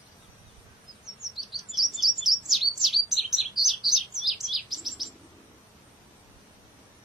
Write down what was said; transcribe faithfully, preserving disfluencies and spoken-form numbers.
(no speech)